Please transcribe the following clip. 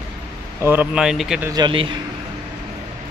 और अपना इंडिकेटर जाली।